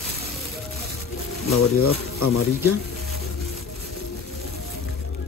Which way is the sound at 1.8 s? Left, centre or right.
Left.